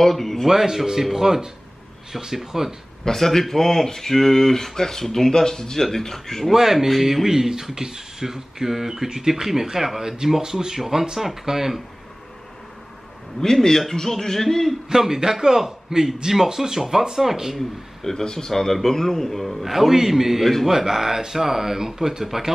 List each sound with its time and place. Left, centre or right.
0.0 s speech: centre
0.5 s speech: centre
3.1 s speech: centre
6.4 s a man's voice: centre
7.2 s speech: centre
13.4 s speech: centre
14.9 s speech: centre
17.6 s speech: centre
18.5 s a man's voice: centre